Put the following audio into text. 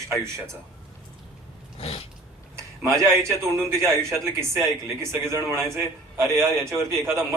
आयुष्याचा. माझ्या आईच्या तोंडून तिच्या आयुष्यातले किस्से ऐकले की सगळेजण म्हणायचे, "अरे यार, याच्यावरती एखादा.